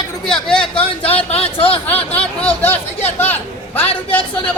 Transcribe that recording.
રૂપિયા, 2, 3, 4, 5, 6, 7, 8, 9, 10, 11, 12, 12 રૂપિયા, 100.